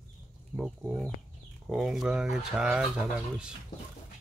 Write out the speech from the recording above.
먹고 건강하게 잘 자라고 있습니다.